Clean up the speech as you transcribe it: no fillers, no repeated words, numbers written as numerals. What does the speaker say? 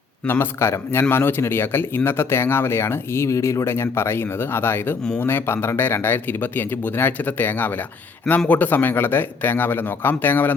നമസ്കാരം, ഞാൻ മനോജ് നെടിയാക്കൽ. ഇന്നത്തെ തേങ്ങാവിലയാണ് ഈ വീഡിയോയിലൂടെ ഞാൻ പറയുന്നത്. അതായത് 3/12/2025 ബുധനാഴ്ചത്തെ തേങ്ങാവില. എന്നാൽ നമുക്കൊട്ട് സമയം കളയാതെ തേങ്ങാവില നോക്കാം. തേങ്ങാവില.